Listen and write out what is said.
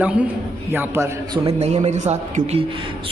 हूँ यहाँ पर सुमित नहीं है मेरे साथ क्योंकि।